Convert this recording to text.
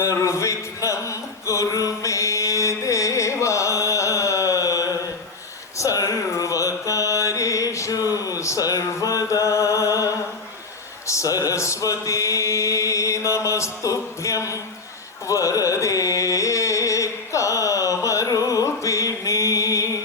നിർവിഘ്നം കുരു മേ ദേവാ സർവകാര്യേഷു സർവദാ. സരസ്വതീ നമസ്തുഭ്യം വരദേ കാമരൂപിണി.